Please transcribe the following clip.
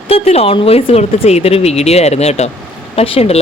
മൊത്തത്തിൽ on voice കൊടുത്ത് ചെയ്തൊരു വീഡിയോ ആയിരുന്നു കേട്ടോ. പക്ഷേ ഉണ്ടല്ലോ,